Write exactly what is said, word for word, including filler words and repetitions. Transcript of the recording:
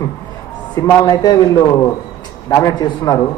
సినిమాలను అయితే వీళ్ళు డామినేట్ చేస్తున్నారు.